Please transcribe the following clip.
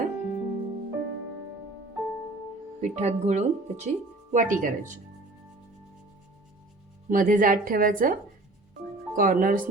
पिठात घोळून त्याची वाटी करायची. मध्ये जाड ठेवायचं, कॉर्नर्स.